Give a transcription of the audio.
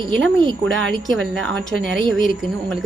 இளமையை கூட அழிக்க வல்ல ஆற்றல் நிறையவே இருக்குன்னு உங்களுக்கு.